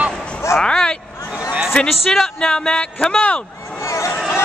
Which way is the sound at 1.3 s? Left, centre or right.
Centre.